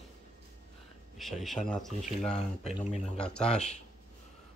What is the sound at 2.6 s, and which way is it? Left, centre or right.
Speech, left.